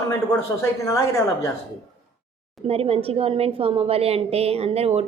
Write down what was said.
Government కూడా సొసైటీని అలాగే డెవలప్ చేస్తుంది. మరి మంచి గవర్నమెంట్ ఫామ్ అవ్వాలి అంటే అందరూ.